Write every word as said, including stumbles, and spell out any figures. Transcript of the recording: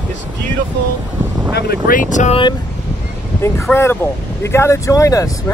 It's beautiful, having a great time. Incredible. You gotta join us.